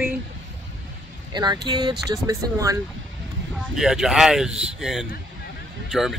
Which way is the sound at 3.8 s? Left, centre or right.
Centre.